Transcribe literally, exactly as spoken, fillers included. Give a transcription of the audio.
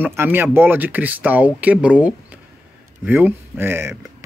A minha bola de cristal quebrou, viu? É,